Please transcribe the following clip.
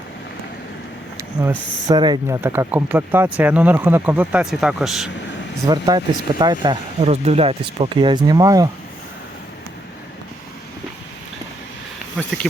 Середня така комплектація. Ну, на рахунок комплектації також звертайтесь, питайте, роздивляйтесь, поки я знімаю. Ось такі.